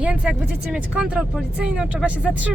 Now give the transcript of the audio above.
Więc jak będziecie mieć kontrolę policyjną, trzeba się zatrzymać.